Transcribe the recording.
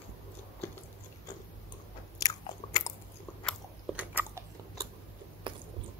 (no speech)